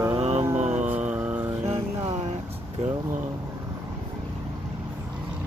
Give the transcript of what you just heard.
Come on. No, I'm not. Come on.